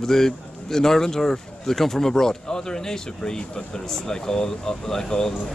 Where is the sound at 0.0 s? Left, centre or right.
Centre.